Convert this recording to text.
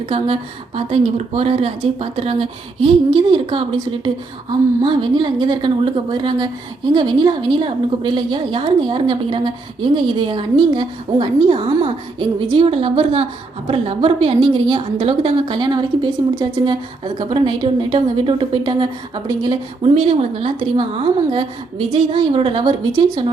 இருக்காங்க. பார்த்தா இங்கே இவர் போகிறாரு, அஜய் பார்த்துடுறாங்க. ஏன் இங்கே தான் இருக்கா அப்படின்னு சொல்லிட்டு, அம்மா வெண்ணிலா இங்கே தான் இருக்கான்னு உள்ளுக்க போயிடுறாங்க. எங்க வெண்ணிலா வெண்ணிலா அப்படின்னு கூப்பிடல. ஐயா யாருங்க யாருங்க அப்படிங்கிறாங்க. ஏங்க இது எங்கள் அண்ணிங்க. உங்கள் அண்ணியா? ஆமாம், எங்கள் விஜயோட லவ்வர் தான். அப்புறம் லவ்வர் போய் அண்ணிங்கிறீங்க, அந்தளவுக்கு தாங்க கல்யாணம் வரைக்கும் பேசி முடிச்சாச்சுங்க. அதுக்கப்புறம் நைட்டு நைட்டு அவங்க வீட்டை விட்டு போயிட்டாங்க அப்படிங்கல. உண்மையிலே உங்களுக்கு நல்லா தெரியுமா? ஆமாங்க, விஜய் தான் இவரோட லவ்வர். விஜய் சொன்ன.